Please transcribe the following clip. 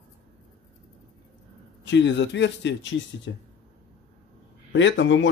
Через отверстие чистите. При этом вы можете